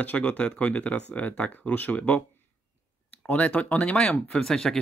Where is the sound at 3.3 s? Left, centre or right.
Left; by 4.8 s centre.